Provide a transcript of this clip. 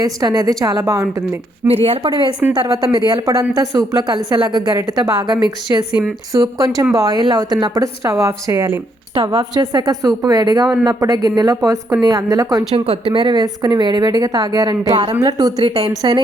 Taste అనేది చాలా బాగుంటుంది. మిరియాల పొడి వేసిన తర్వాత మిరియాల పొడి అంతా సూప్లో కలిసేలాగా గరిటెతో బాగా మిక్స్ చేసి సూప్ కొంచెం బాయిల్ అవుతున్నప్పుడు స్టవ్ ఆఫ్ చేయాలి. స్టవ్ ఆఫ్ చేశాక సూప్ వేడిగా ఉన్నప్పుడే గిన్నెలో పోసుకుని అందులో కొంచెం కొత్తిమీర వేసుకుని వేడివేడిగా తాగారంటే వారంలో 2-3 టైమ్స్ అయినా.